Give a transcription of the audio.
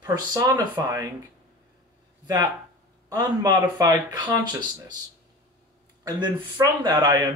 Personifying that unmodified consciousness. And then from that I am